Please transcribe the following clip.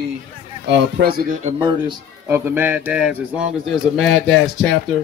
President Emeritus of the Mad Dads. As long as there's a Mad Dads chapter.